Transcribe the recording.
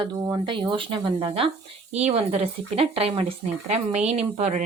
ಅದು ಅಂತ ಯೋಚನೆ ಬಂದಾಗ ಈ ಒಂದು ರೆಸಿಪಿನ ಟ್ರೈ ಮಾಡಿ ಸ್ನೇಹಿತರೆ. Main important.